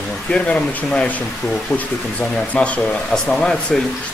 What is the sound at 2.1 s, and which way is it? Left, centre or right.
Speech, centre.